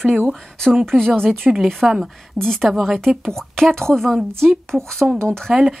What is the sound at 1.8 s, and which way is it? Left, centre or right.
Speech, centre.